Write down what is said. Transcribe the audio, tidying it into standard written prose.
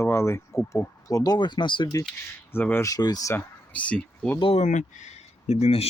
Давали купу плодових на собі, завершуються всі плодовими. Єдине,